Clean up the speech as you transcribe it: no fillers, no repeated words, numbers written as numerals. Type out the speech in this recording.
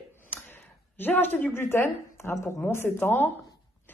J'ai racheté du gluten, hein, pour mon seitan.